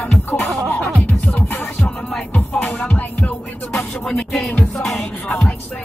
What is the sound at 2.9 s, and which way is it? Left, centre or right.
Music, left.